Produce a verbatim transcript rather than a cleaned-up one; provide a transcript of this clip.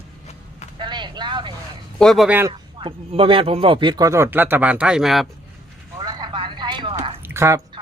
แต่เลขเล่าวนี่ โอ้ยบ่แมนบ่แมนผมบอกผิดขอโทษรัฐบาลไทยไหมครับ โอ้รัฐบาลไทยบ่ค่ะ ครับ